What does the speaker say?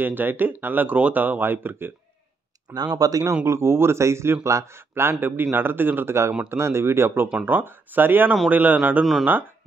Change ஆகிட்டு நல்லா growth ஆக வாய்ப்பு இருக்குது. நாங்கள் பார்த்தீங்கன்னா உங்களுக்கு ஒவ்வொரு சைஸ்லேயும் பிளான்ட் எப்படி நடுறதுக்குன்றதுக்காக மட்டும்தான் இந்த வீடியோ அப்லோட் பண்ணுறோம். சரியான முறையில் நடணும்னா.